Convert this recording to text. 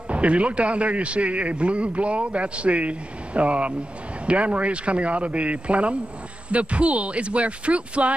If you look down there, you see a blue glow. That's the gamma rays coming out of the plenum. The pool is where fruit fly